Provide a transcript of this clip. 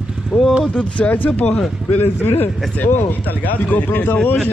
Ô, tudo certo, seu porra? Belezura? É certo aqui, tá ligado? Ficou pronta hoje,